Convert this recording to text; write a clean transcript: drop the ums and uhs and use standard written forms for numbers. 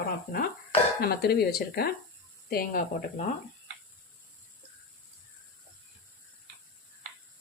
அப்படின்னா நம்ம திருவி வச்சுருக்க தேங்காய் போட்டுக்கலாம்.